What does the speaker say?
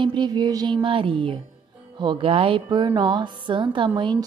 Sempre Virgem Maria, rogai por nós, Santa Mãe.